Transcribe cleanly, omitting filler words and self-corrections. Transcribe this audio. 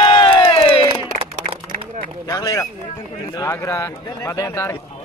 ఆగ్రా 15 తారీఖు.